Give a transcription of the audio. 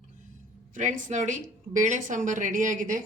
Friends ನೋಡಿ, ಬೇಳೆ ಸಾಂಬಾರು ರೆಡಿಯಾಗಿದೆ.